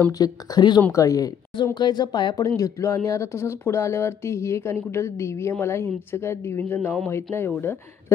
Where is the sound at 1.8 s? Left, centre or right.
Left.